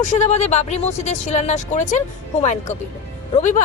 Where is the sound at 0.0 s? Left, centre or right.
Left.